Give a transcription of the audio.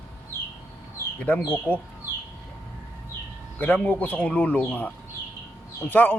Gadamgo ko. Gadamgo ko sa akong lulo nga unsaon.